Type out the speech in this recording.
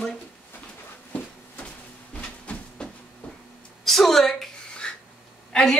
Slick. And